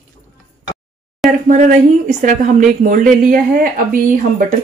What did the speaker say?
रहीम। इस तरह का हमने एक मोल्ड ले लिया है। अभी हम बटर।